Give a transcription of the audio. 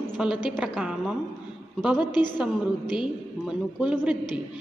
ફલતિ પ્રકામમ ભવતિ સમૃદ્ધિ મનુકુલ વૃદ્ધિ.